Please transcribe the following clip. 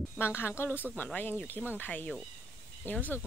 บางครั้งก็รู้สึกเหมือนว่ายังอยู่ที่เมืองไทยอยู่ ยังรู้สึก